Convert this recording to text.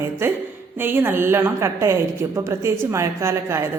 സമയത്ത് നെയ്യ് നല്ലോണം കട്ടയായിരിക്കും. ഇപ്പോൾ പ്രത്യേകിച്ച് മഴക്കാലമൊക്കെ ആയത്.